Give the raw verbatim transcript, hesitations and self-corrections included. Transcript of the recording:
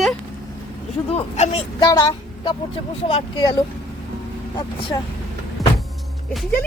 শুধু আমি দাঁড়া, কাপড় চাপড় সব আটকে গেল। আচ্ছা, এসি চালিয়ে।